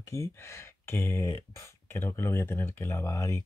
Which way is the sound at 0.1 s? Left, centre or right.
Left.